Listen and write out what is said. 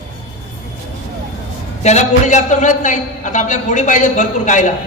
त्याला फोडी जास्त मिळत नाही. आता आपल्या फोडी पाहिजेत भरपूर खायला.